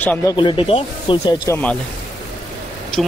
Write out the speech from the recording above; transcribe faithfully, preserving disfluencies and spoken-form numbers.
शानदार क्वालिटी का full size का माल है।